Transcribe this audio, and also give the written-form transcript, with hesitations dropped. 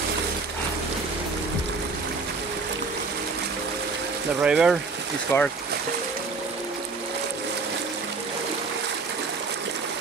The river is hard.